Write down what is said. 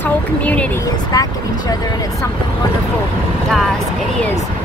Whole community is backing each other, and it's something wonderful, guys. It is.